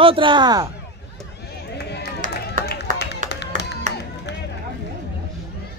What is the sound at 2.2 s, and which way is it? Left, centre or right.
Run, right.